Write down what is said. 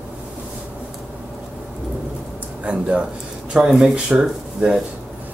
And try and make sure that